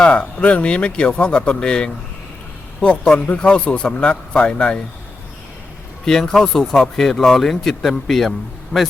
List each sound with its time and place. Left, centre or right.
0.0 s speech: left
6.1 s speech: centre
8.7 s speech: left